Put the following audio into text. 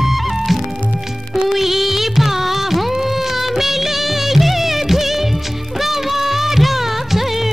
कोई बाहों में ले ये भी गवारा।